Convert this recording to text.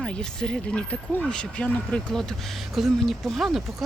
Всередині такого, щоб я, наприклад, коли мені погано,